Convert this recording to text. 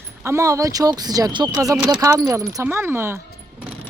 Ama hava çok sıcak. Çok fazla burada kalmayalım, tamam mı?